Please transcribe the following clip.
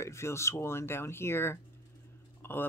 It feels swollen down here, all